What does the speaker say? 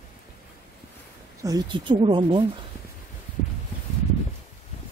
자, 이 뒤쪽으로 한번.